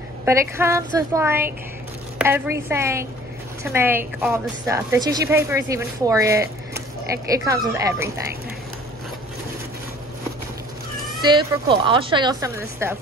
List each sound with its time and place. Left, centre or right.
0.2 s a woman's voice: centre
11.7 s a woman's voice: centre